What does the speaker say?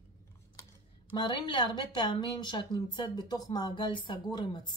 מראים לי הרבה פעמים שאת נמצאת בתוך מעגל סגור עם עצמך.